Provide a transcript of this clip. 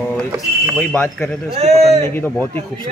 और इसकी वही बात कर रहे थे इसकी पकड़ने की, तो बहुत ही खूबसूरत।